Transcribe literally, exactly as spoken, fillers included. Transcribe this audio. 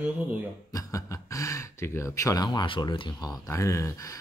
扭头都要。这个漂亮话说的挺好，但是。